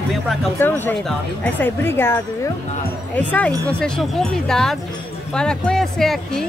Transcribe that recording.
Venha pra cá, você vai Então, gente, gostar, viu? É isso aí, obrigado, viu? É isso aí, vocês estão convidados para conhecer aqui.